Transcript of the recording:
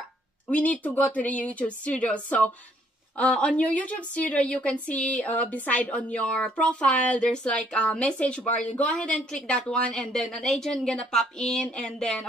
We need to go to the YouTube Studio. So on your YouTube Studio, you can see beside on your profile, there's like a message bar. You go ahead and click that one, and then an agent gonna pop in, and then